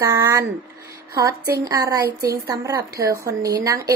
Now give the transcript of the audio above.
การ ฮอตจริงอะไรจริงสำหรับเธอคนนี้นางเอ